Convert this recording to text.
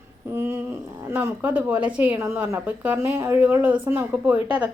നമുക്കും അതുപോലെ ചെയ്യണമെന്ന് പറഞ്ഞു. അപ്പോൾ ഇക്ക പറഞ്ഞ് ഒഴിവുള്ള ദിവസം നമുക്ക് പോയിട്ട് അതൊക്കെ.